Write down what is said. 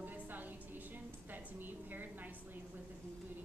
Salutation that to me paired nicely with the concluding.